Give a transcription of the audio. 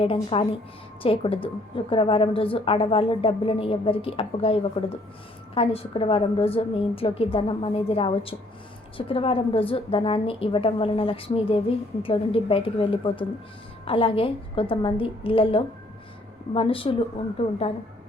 కానీ చేయకూడదు. శుక్రవారం రోజు ఆడవాళ్ళు డబ్బులను ఎవ్వరికీ అప్పుగా ఇవ్వకూడదు. కానీ శుక్రవారం రోజు మీ ఇంట్లోకి ధనం అనేది రావచ్చు. శుక్రవారం రోజు ధనాన్ని ఇవ్వటం వలన లక్ష్మీదేవి ఇంట్లో నుండి బయటికి వెళ్ళిపోతుంది. అలాగే కొంతమంది ఇళ్లలో మనుషులు ఉంటూ ఉంటారు.